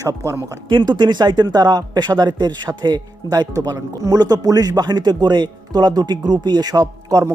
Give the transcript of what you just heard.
সব কর্মকর্তা। কিন্তু তিনি চাইতেন তারা পেশাদারিত্বের সাথে দায়িত্ব পালন করুক। মূলত পুলিশ বাহিনীতে গড়ে তোলা দুটি গ্রুপই এসব।